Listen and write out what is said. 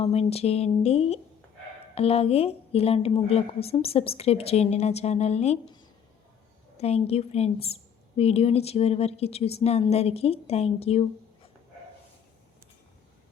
Comment చేయండి. అలాగే ఇలాంటి ముగ్గుల కోసం సబ్స్క్రైబ్ చేయండి నా ఛానల్ని. Thank you friends. వీడియోని చివరి వరకు చూసిన అందరికీ thank you.